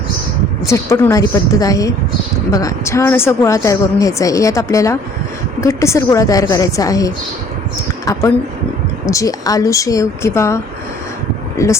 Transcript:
झटपट होणारी पद्धत आहे. बघा, छान असा गोळा तयार करून घ्यायचा आहे. यात आपल्याला घट्टसर गोळा तयार करायचा आहे. आपण जे आलू शेव किंवा.